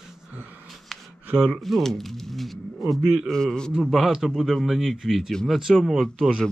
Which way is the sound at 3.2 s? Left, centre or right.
Centre.